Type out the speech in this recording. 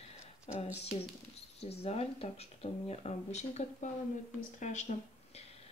Сизаль. Так, что-то у меня бусинка отпала, но это не страшно.